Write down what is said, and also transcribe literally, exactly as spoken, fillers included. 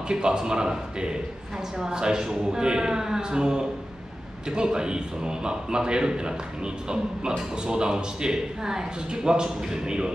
結構集まらなくて、最初は。最初で、そので今回その、まあ、またやるってなった時にちょっと、まあ、ご相談をして、はい、そして結構ワークショップ受けてるのね、いろん。